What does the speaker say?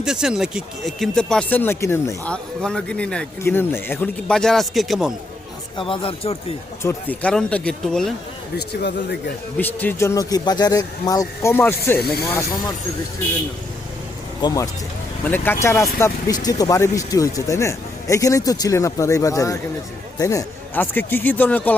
কিনতেছেন নাকি কিনতে পারছেন না কিনেন নাই? এখনো কিনি নাই। কিনেন নাই। এখন কি বাজার আজকে কেমন? আজকে বাজার চড়তি। চড়তি, কারণটা কি একটু বলেন? বৃষ্টি বাদল দেখে। বৃষ্টির জন্য কি বাজারে মাল কম আসছে নাকি? মাল কম আসছে বৃষ্টির জন্য। কম আসছে, মানে কাঁচা রাস্তা, বৃষ্টি তো বারে বৃষ্টি হয়েছে, তাই না? এইখানেই তো ছিলেন আপনারা এই বাজারে, হ্যাঁ, এখানে ছিলাম। তাই না? আজকে কি কি ধরনের কলা?